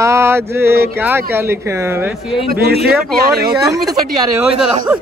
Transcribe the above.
आज क्या क्या लिखे हैं? BCA 4 तुम भी तो सटिया रहे हो इधर।